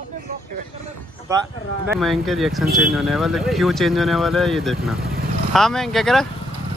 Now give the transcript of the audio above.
मयंक के reaction change होने वाले, क्यों चेंज होने वाला है ये देखना। हाँ मयंक क्या कह रहा?